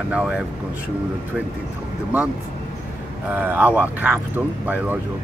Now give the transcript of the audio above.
Now I have consumed the 20th of the month. Our capital, biological.